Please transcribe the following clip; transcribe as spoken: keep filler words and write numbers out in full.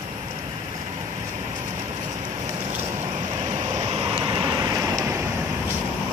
(no speech)